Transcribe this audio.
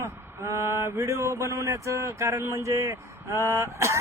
video बनवण्याचं कारण म्हणजे